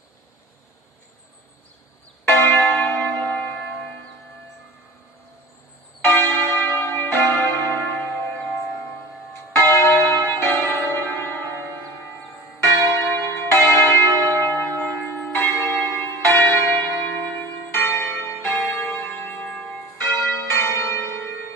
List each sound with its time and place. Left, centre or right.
2.2 s church bell: left
6.0 s church bell: left
7.0 s church bell: left
9.3 s church bell: left
11.5 s church bell: right
12.5 s church bell: left
15.3 s church bell: left
19.4 s church bell: centre
20.2 s church bell: left